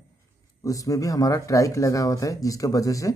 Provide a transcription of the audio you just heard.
उसमें भी हमारा ट्राइक लगा होता है, जिसके वजह से।